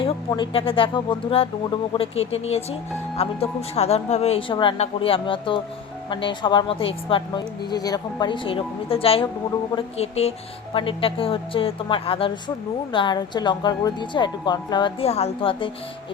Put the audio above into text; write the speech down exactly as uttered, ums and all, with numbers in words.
হোক, পনিরটাকে দেখো বন্ধুরা, ডুমো ডুমো করে কেটে নিয়েছি। আমি তো খুব সাধারণভাবে এইসব রান্না করি, আমি অত মানে সবার মতো এক্সপার্ট নই, নিজে যেরকম পারি সেই রকমই। তো যাই হোক, ডুমো ডুমো করে কেটে পনিরটাকে হচ্ছে তোমার আদা রসুন, নুন আর হচ্ছে লঙ্কার গুঁড়ো দিয়েছি, আর একটু কর্নফ্লাওয়ার দিয়ে হালতো হাতে।